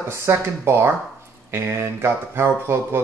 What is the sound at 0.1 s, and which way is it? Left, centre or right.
Speech, right.